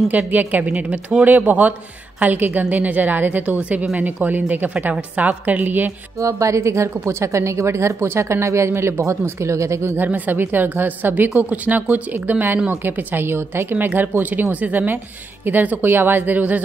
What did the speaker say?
कर दिया। कैबिनेट में थोड़े बहुत हल्के गंदे नज़र आ रहे थे तो उसे भी मैंने कॉलिन देके फटाफट साफ़ कर लिए। तो अब बारी थी घर को पोछा करने की, बट घर पोछा करना भी आज मेरे लिए बहुत मुश्किल हो गया था क्योंकि घर में सभी थे और घर सभी को कुछ ना कुछ एकदम ऐन मौके पे चाहिए होता है कि मैं घर पोछ रही हूँ उसी समय इधर से कोई आवाज़ दे रही उधर से।